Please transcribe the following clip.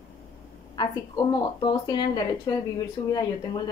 Así como todos tienen el derecho de vivir su vida, yo tengo el